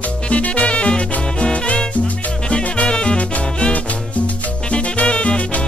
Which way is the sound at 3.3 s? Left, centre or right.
Left.